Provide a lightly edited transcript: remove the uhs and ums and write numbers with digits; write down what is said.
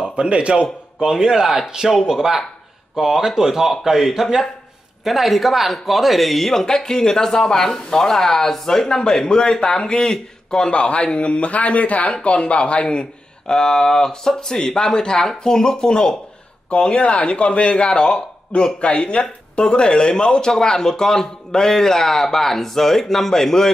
Vấn đề trâu, có nghĩa là trâu của các bạn có cái tuổi thọ cày thấp nhất. Cái này thì các bạn có thể để ý bằng cách khi người ta giao bán, đó là RX 570 8GB còn bảo hành 20 tháng, còn bảo hành xấp xỉ 30 tháng, full book full hộp. Có nghĩa là những con Vega đó được cày ít nhất. Tôi có thể lấy mẫu cho các bạn một con. Đây là bản RX 570.